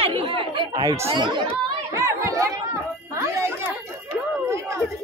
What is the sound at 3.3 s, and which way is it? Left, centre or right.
Chatter, right.